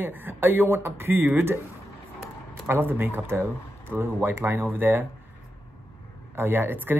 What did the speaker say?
Ahyeon appeared. I love the makeup though. The little white line over there. Yeah, it's gonna